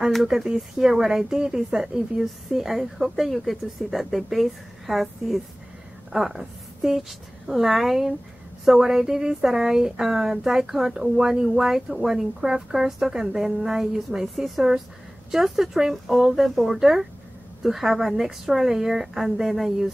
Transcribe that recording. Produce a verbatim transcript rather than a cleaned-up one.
And look at this here. What I did is that if you see, I hope that you get to see that the base has this uh, stitched line. So what I did is that I uh, die cut one in white, one in craft cardstock, and then I use my scissors just to trim all the border to have an extra layer, and then I use